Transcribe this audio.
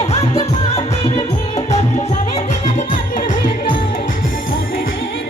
হাত মাটির ভিতর, 3.5 হাত মাটির ভিতর হবে রে।